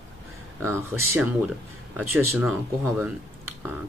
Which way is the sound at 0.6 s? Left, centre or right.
Centre.